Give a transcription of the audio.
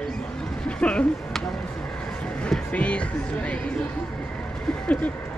Face is face.